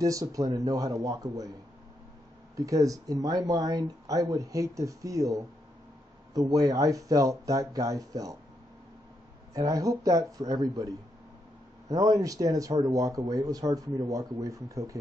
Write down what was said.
Discipline and know how to walk away. Because in my mind, I would hate to feel the way I felt that guy felt. And I hope that for everybody. And I understand it's hard to walk away. It was hard for me to walk away from cocaine.